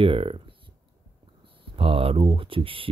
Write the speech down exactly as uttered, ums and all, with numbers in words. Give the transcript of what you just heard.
바로 즉시.